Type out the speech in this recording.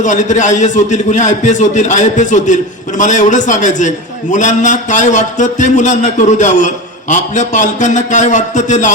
झाली तरी IAS होतील, कुणी IPS होतील, IFS होतील. पण मला एवढं सांगायचंय, मुलांना काय वाटतं ते मुलांना करू द्यावं, आपल्या पालकांना काय वाटतं ते.